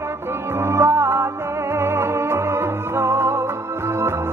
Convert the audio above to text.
Che adesso.